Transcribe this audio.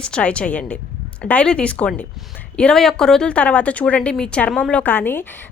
Try చేయండి. Daily తీసుకోండి. 21 రోజుల తర్వాత చూడండి, మీ చర్మంలో కానీ